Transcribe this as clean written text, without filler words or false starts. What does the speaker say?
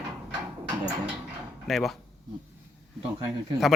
ได้ ได้บ่ ต้องคั่นครึ่งๆ